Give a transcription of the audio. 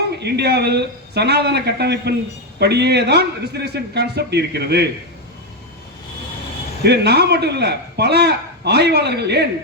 இந்தியாவில் சனாதன கட்டமைப்பின் படியே தான் ரிசர்வேஷன் கான்செப்ட் இருக்கிறது. இது நான் மட்டும் இல்ல, பல ஆய்வாளர்கள், ஏன்